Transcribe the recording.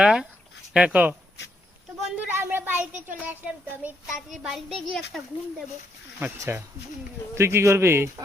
হ্যাঁ কো। তো বন্ধুরা, আমরা বাড়িতে চলে আসলাম। তো আমি তাড়াতাড়ি বাড়িতে গিয়ে একটা ঘুম দেবো। আচ্ছা, তুই কি করবি?